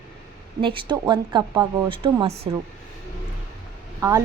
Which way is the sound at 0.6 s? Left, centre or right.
Centre.